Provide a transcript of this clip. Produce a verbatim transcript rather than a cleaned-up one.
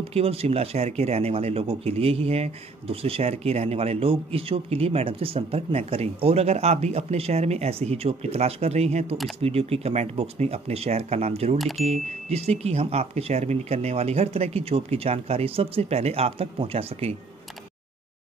केवल शिमला शहर के रहने वाले लोगों के लिए ही है। दूसरे शहर के रहने वाले लोग इस जॉब के लिए मैडम से संपर्क न करें। और अगर आप भी अपने शहर में ऐसी ही जॉब की तलाश कर रहे हैं तो इस वीडियो के कमेंट बॉक्स में अपने शहर का नाम जरूर लिखें, जिससे कि हम आपके शहर में निकलने वाली हर तरह की जॉब की जानकारी सबसे पहले आप तक पहुंचा सकें।